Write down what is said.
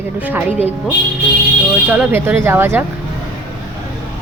একটু শাড়ি দেখবো। তো চলো ভেতরে যাওয়া যাক।